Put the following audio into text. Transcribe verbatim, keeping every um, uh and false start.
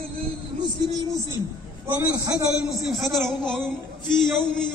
المسلم للمسلم، ومن خذل المسلم خذله الله في يوم.